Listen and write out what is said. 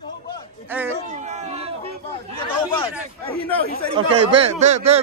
Hey. He know. He said he Okay, bet.